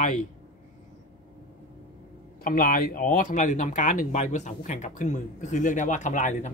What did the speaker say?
ทำลาย อ๋อทำลายหรือนำการ์ดหนึ่งใบบนสนามคู่แข่งกลับขึ้นมือ ก็คือเลือกได้ว่าทำลายหรือนำ